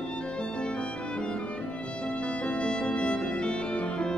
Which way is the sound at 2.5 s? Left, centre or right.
Left.